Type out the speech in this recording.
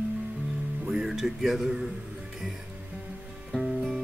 We're together again.